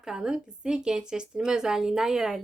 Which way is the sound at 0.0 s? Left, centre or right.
Centre.